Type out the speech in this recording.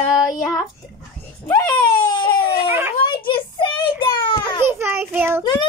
You have to. Hey! Why'd you say that? Okay, sorry, Phil. No.